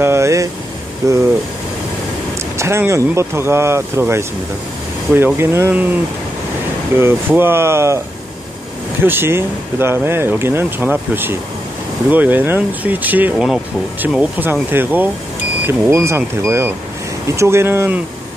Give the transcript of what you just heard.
그 차량용 인버터가 들어가 있습니다. 그리고 여기는 그 부하 표시, 그 다음에 여기는 전압 표시, 그리고 얘는 스위치 on off, 지금 off 상태고 지금 on 상태고요. 이쪽에는